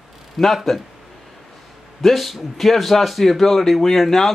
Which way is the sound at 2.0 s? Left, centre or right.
Centre.